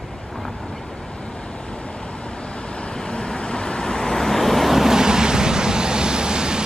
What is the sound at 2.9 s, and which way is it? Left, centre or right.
Vehicle, left.